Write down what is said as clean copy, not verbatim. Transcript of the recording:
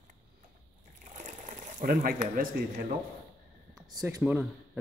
Og den har ikke været vasket i et halvt år. 6 måneder.